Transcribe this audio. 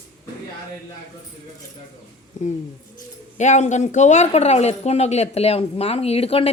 ಹ್ಞೂ, ಏ, ಅವ್ನಿಗೊಂದು ಕವರ್ ಕೊಡ್ರ, ಅವಳು ಎತ್ಕೊಂಡೋಗ್ಲಿ ಎತ್ತಲೆ. ಅವ್ನ ಮಾವನಿಗೆ ಹಿಡ್ಕೊಂಡೆ.